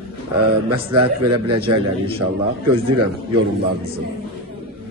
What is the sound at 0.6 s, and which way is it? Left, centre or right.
Speech, right.